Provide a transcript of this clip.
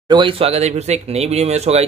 तो गाइस स्वागत है फिर से एक नई वीडियो में। So guys.